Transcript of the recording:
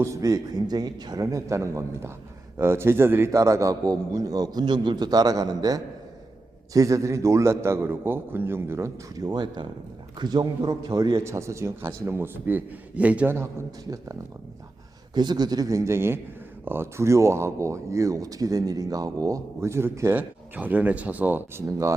모습이 굉장히 결연했다는 겁니다. 제자들이 따라가고 군중들도 따라가는데 제자들이 놀랐다 그러고 군중들은 두려워했다 그럽니다. 그 정도로 결의에 차서 지금 가시는 모습이 예전하고는 틀렸다는 겁니다. 그래서 그들이 굉장히 두려워하고 이게 어떻게 된 일인가 하고 왜 저렇게 결연에 차서 가시는가.